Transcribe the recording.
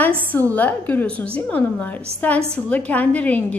Stencil'la görüyorsunuz değil mi hanımlar? Stencil'la kendi rengini.